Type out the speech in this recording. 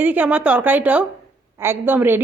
এদিকে আমার তরকারিটাও একদম রেডি।